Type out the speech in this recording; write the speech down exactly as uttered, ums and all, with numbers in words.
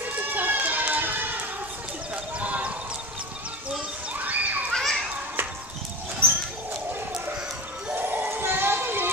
Such a tough guy. Such a tough guy.